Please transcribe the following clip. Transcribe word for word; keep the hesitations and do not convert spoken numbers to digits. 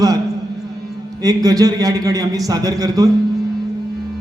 एक गजर या ठिकाणी आम्ही सादर करतोय.